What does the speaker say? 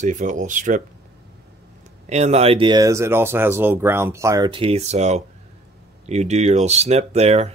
See if it will strip. And the idea is it also has little ground plier teeth, so you do your little snip there.